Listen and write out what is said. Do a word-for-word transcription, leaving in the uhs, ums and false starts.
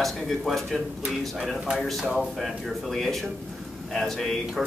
Asking a question, please identify yourself and your affiliation. As a courtesy.